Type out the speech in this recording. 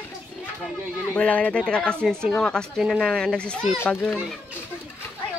Wala nga dati kakasinsing ko nga kastoy na nagsisipag.